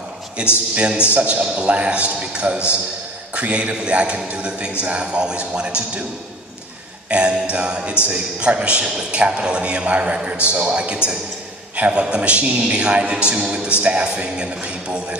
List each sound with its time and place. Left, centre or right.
0.4 s a man's voice: right
7.1 s mantra: right
7.5 s a man's voice: right
11.7 s a sound: right
12.0 s a man's voice: right